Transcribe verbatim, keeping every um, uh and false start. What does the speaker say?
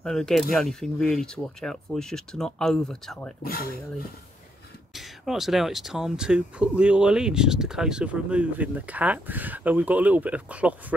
And again, the only thing really to watch out for is just to not over tighten it really. Right, so now it's time to put the oil in. It's just a case of removing the cap. Uh, we've got a little bit of cloth